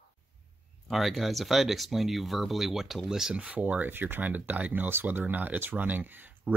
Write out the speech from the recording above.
All right, guys, if I had to explain to you verbally what to listen for if you're trying to diagnose whether or not it's running